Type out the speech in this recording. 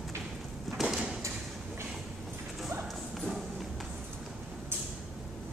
(no speech)